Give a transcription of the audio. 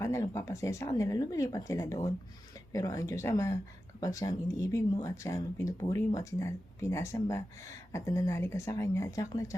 Kanila, papasaya sa kanila, lumilipat sila doon. Pero ang Diyos Ama, kapag siya ang iniibig mo at siya ang pinupuri mo at pinasamba at nananalig ka sa Kanya, tiyak na tiyak.